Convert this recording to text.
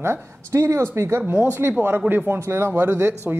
Stereo speaker mostly இப்போ வரக்கூடிய ஃபோன்ஸ்லாம் வருது. ஸோ